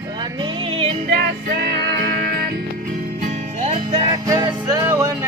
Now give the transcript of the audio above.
Penindasan serta kesewenang.